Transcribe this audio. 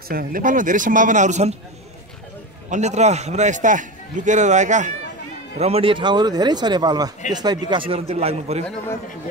नेपालमा धेरै सम्भावनाहरू छन्। अन्यत्र हाम्रा यस्ता लुकेर रहेका रमणीय ठाउँहरू धेरै छ नेपालमा, त्यसलाई विकास गर्नतिर लाग्नु पर्यो।